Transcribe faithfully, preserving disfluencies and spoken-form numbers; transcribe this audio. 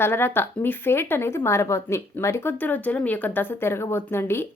తలరాత, మీ ఫేట్ అనేది మారబోతుంది. మరికొద్ది రోజుల్లో మీ యొక్క దశ తిరగబోతుందండి.